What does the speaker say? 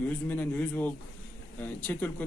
Өзү менен өзү болуп, чет өлкөдө.